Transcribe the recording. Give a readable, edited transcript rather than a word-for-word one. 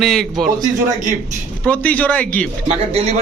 অনেক বড়। প্রতি জোড়া গিফট। প্রতি জোড়ায় গিফট। মাকে ডেলিভারি।